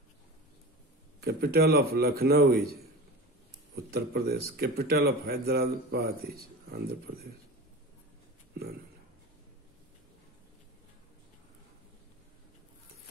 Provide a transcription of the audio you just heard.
Capital of Lucknow is Uttar Pradesh. Capital of Hyderabad is Andhra Pradesh. No.